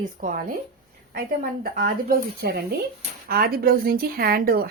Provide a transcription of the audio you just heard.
తీసుకోవాలి. అయితే మన ఆది బ్లౌజ్ ఇచ్చారండి. ఆది బ్లౌజ్ నుంచి హ్యాండ్.